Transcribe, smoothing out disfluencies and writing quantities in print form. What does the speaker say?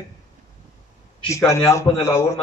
Și ca neam până la urmă.